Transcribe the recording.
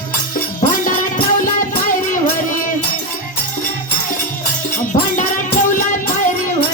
भंडारा ठेवलाय पायरीवरी, भंडारा ठेवलाय पायरीवर.